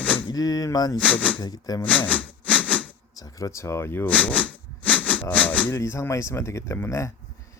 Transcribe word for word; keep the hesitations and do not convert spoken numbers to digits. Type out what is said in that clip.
일만 있어도 되기 때문에, 자, 그렇죠. 육. 자, 일 이상만 있으면 되기 때문에.